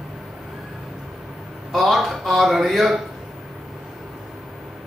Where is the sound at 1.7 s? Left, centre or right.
Centre.